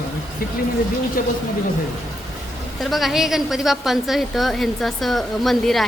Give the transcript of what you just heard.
चिखलीमध्ये देऊच्या बसमध्ये बसायचं. तर बघा, हे गणपती बाप्पांचं इथं ह्यांचं असं मंदिर आहे.